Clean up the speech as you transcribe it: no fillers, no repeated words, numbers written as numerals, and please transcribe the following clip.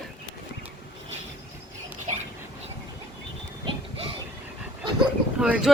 હવે જો.